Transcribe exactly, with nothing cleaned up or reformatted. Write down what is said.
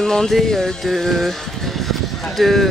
Demandé de, de.